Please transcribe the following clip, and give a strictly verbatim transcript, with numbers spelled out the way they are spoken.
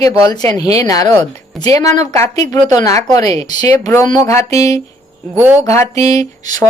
বলছেন, হে নারদ, যে মানব কার্তিক ব্রত না করে সে ব্রহ্মঘাতী, গোঘাতী।